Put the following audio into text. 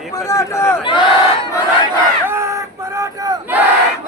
एकत्रित आलेला आहे. एक मराठा.